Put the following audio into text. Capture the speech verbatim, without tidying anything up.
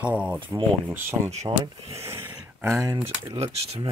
Hard morning sunshine, and it looks to me.